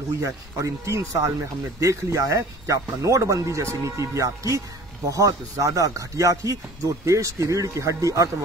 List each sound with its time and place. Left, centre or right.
0.2 s speech: right